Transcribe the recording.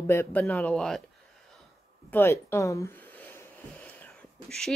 Bit, but not a lot. But she